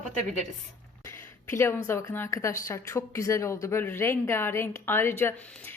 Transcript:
Kapatabiliriz. Pilavımıza bakın arkadaşlar, çok güzel oldu. Böyle rengarenk. Ayrıca